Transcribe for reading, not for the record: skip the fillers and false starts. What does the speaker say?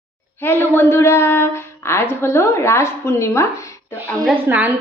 Hello বন্ধুরা, আজ হলো রাস পূর্ণিমা। তো আমরা স্নান।